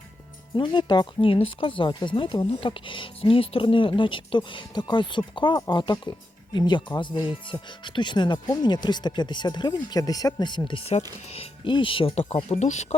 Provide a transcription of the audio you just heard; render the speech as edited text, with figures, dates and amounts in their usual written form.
Ну, не так, ні, не сказати. Ви знаєте, вона так з однієї сторони, начебто така цупка, а так і м'яка, здається. Штучне наповнення 350 гривень, 50 на 70. І ще така подушка.